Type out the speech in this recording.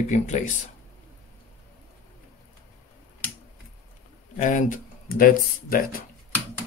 In place. And that's that.